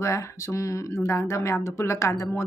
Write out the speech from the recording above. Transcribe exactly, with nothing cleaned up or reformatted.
ꯁꯨꯝ ꯅꯨꯡꯗꯥꯡꯗ ꯃꯌꯥꯝꯗꯣ ꯄꯨꯜꯂꯀꯥꯟꯗ ꯃꯉꯣꯟꯗ।